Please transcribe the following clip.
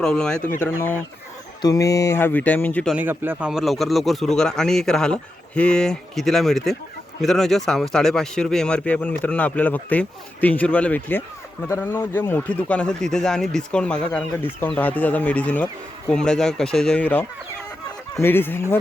Problem आहे. तर मित्रांनो, तुम्ही ह्या विटॅमिनची टॉनिक आपल्या फार्मवर लवकरात लवकर सुरू करा. आणि एक राहिलं, हे कितीला मिळते मित्रांनो? याच्यावर 550 रुपये MRP आहे, पण मित्रांनो, आपल्याला फक्त हे 300 रुपयाला भेटली आहे. मित्रांनो, जे मोठी दुकान असेल तिथे जा आणि डिस्काउंट मागा, कारण का डिस्काउंट राहते आता मेडिसिनवर, कोंबड्याचा कशाच्याही राव मेडिसिनवर.